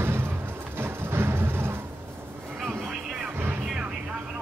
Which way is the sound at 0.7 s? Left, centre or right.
Right.